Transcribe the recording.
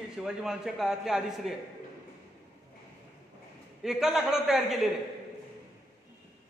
शिवाजी महाराजांच्या काळातले आदिश्री आहे, एका लाकडात तयार केलेले.